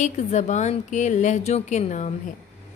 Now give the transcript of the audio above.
एक ज़बान के लहजों के नाम है।